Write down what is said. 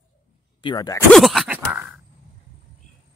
Be right back.